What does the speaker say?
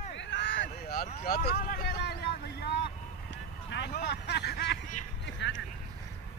अरे यार क्या तो। यार भैया।